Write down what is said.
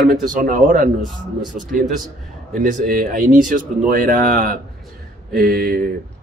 Realmente son ahora nuestros clientes. A inicios pues no era